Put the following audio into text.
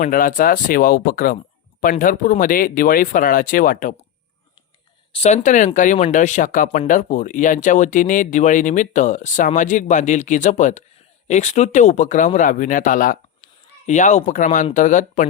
मंडळाचा सेवा उपक्रम, पंढरपूरमध्ये दिवाळी फराळाचे वाटप. संत निरंकारी मंडळ शाखा पंढरपूर यांच्या वतीने दिवाळीनिमित्त सामाजिक बांधिलकी जपत एक स्तुत्य उपक्रम राबविण्यात आला. या उपक्रमांतर्गत.